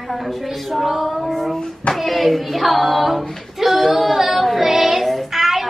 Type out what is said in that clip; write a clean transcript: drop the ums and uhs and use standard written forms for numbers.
Country road, take me home to the place I